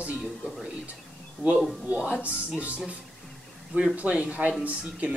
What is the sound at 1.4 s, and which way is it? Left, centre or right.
Speech, centre.